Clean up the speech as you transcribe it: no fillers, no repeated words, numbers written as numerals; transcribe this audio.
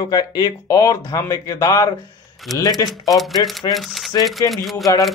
का एक और धमाकेदार latest update friends, second you girder.